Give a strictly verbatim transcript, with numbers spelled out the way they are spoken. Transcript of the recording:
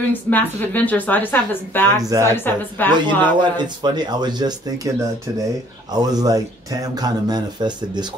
Massive adventure. So I just have this back. Exactly. So I just have this backlog. Well, you know what? Of, It's funny. I was just thinking that today. I was like, Tam kind of manifested this.